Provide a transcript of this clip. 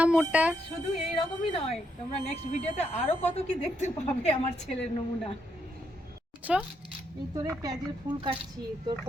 মোটা। শুধু এইরকমই নয়, তোমরা নেক্সট ভিডিওতে আরো কত কি দেখতে পাবে আমার ছেলের নমুনা। এই তোরে পেঁয়াজের ফুল কাটছি, তোর।